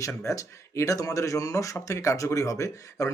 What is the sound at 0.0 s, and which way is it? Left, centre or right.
Speech, left.